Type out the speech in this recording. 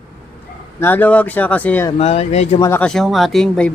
Naluwag siya kasi medyo malakas yung ating